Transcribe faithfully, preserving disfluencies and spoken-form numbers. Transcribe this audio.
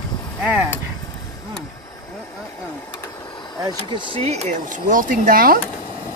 And mm, mm, mm, mm. As you can see, it's wilting down.